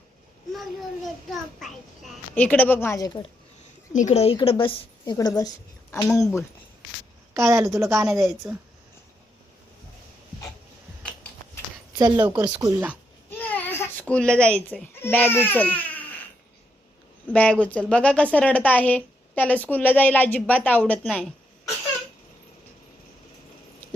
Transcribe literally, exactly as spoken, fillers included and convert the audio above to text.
इकडं बघ माझ्याकडं, इकडं इकडं बस, इकडं बस. आ, मग बोल, काय झालं तुला? का नाही जायचं? चल लवकर स्कूलला, स्कूलला जायचंय. बॅग उचल, बॅग उचल. बघा कसं रडत आहे. त्याला स्कूलला जायला अजिबात आवडत नाही.